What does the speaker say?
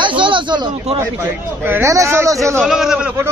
Solo solo, थोड़ा पीछे। नहीं नहीं, सोलो सोलो।